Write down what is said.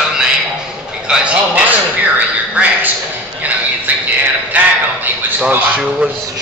Named because he'd disappear in your grasp. You know, you think you had him tackled, he was Don gone. Shula's.